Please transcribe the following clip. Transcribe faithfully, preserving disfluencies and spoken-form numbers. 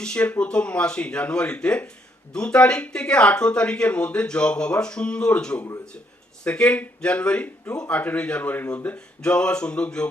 প্রথম মাসেই জানুয়ারিতে দু তারিখ থেকে আঠেরো তারিখের মধ্যে জব হওয়ার সুন্দর যোগ রয়েছে। Second January two আঠেরোই জানুয়ারির মধ্যে জব হওয়ার সুন্দর যোগ।